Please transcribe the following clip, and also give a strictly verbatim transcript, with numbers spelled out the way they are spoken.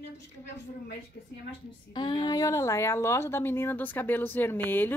Menina dos cabelos vermelhos, que assim é mais conhecida. Ai, olha lá, é a loja da menina dos cabelos vermelhos.